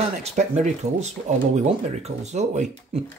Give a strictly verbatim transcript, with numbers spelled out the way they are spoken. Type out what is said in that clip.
Can't expect miracles, although we want miracles, don't we?